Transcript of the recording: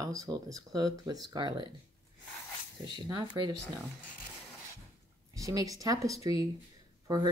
Household is clothed with scarlet. So she's not afraid of snow. She makes tapestry for her.